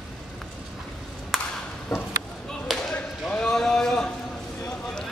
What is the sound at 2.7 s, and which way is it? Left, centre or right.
Basketball bounce, centre.